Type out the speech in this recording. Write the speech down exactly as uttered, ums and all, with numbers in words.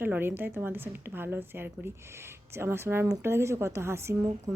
Lorry, তাই তোমাদের সঙ্গে একটু ভালো শেয়ার করি। আমার সোনার মুখটা দেখেছো কত হাসি মুখ।